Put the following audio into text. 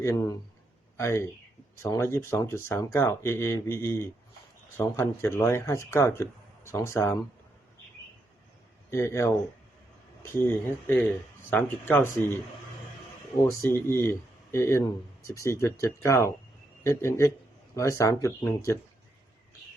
ANI 222.39 AAVE 2759.23 ALPHA 3.94 OCEAN 14.79 SNX 103.17.